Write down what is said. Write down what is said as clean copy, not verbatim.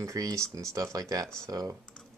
Increased and stuff like that. So.